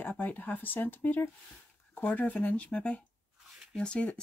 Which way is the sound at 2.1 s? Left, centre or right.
Left.